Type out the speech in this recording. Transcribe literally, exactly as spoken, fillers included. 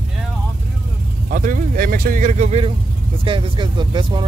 Yeah, all three of them. All three of them? Hey, make sure you get a good video. This guy, this guy's the best one.